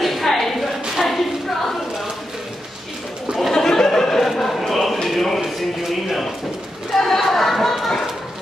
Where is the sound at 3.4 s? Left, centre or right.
Centre.